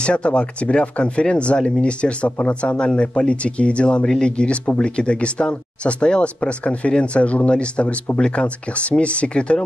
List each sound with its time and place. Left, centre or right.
0.0 s speech: left